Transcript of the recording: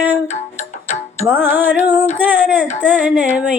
வாரும் கரத்தனவை.